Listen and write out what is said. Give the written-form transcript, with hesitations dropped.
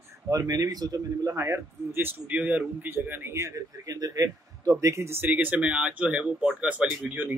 और मैंने भी सोचा, मैंने बोला हाँ यार मुझे स्टूडियो या रूम की जगह नहीं है, अगर घर के अंदर है तो अब देखें जिस तरीके से मैं आज जो है वो पॉडकास्ट वाली वीडियो नहीं।